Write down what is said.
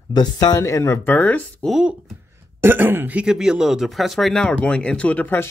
The Sun in reverse. Ooh. He could be a little depressed right now or going into a depression.